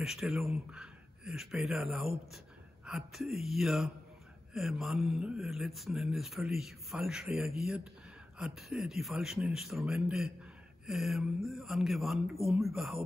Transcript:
Feststellung später erlaubt, hat hier Mann letzten Endes völlig falsch reagiert, hat die falschen Instrumente angewandt, um überhaupt.